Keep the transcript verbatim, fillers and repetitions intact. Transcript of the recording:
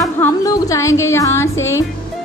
अब हम लोग जाएंगे यहाँ से।